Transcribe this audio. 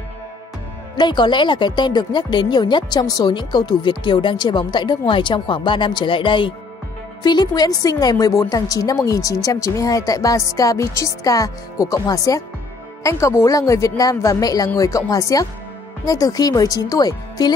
Đây có lẽ là cái tên được nhắc đến nhiều nhất trong số những cầu thủ Việt kiều đang chơi bóng tại nước ngoài trong khoảng 3 năm trở lại đây. Filip Nguyễn sinh ngày 14 tháng 9 năm 1992 tại Banská Bystrica của Cộng hòa Séc. Anh có bố là người Việt Nam và mẹ là người Cộng hòa Séc. Ngay từ khi mới 9 tuổi, Filip